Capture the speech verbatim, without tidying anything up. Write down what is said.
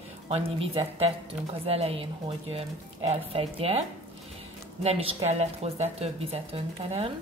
Annyi vizet tettünk az elején, hogy elfedje. Nem is kellett hozzá több vizet öntenem.